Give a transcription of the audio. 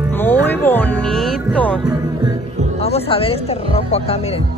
Muy bonito. Vamos a ver este rojo acá, miren.